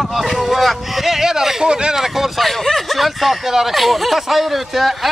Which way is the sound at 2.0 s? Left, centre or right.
Centre.